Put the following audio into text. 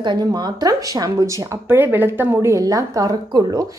കഴിഞ്ഞ് മാത്രം ഷാമ്പു ചെയ്യുക. അപ്പോഴേ വെളുത്ത മുടി എല്ലാം കറുക്കുള്ളൂ.